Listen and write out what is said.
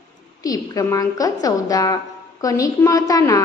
टीप क्रमांक 14, कणिक मळताना.